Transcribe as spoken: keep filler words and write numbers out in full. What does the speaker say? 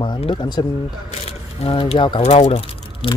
Mà anh Đức ảnh xin uh, dao cạo râu rồi. Mình.